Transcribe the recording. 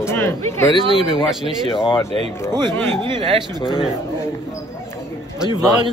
Bro, this nigga been watching this shit all day, bro. Who is we? We didn't ask you to come here. Are you vlogging?